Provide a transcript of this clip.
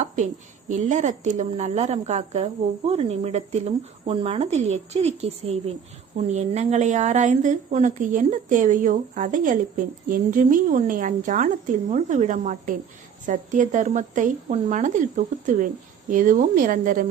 காப்பேன். இல்லறத்திலும் நல்லறம் காக்க ஒவ்வொரு நிமிடத்திலும் உன் மனதில் எச்சரிக்கை செய்வேன். உன் எண்ணங்களை ஆராய்ந்து உனக்கு என்ன தேவையோ அதை அளிப்பேன். என்றுமே உன்னை அஞ்ஞானத்தில் மூழ்க விட மாட்டேன். சத்திய தர்மத்தை உன் மனதில் புகுத்துவேன். எதுவும் நிரந்தரம்.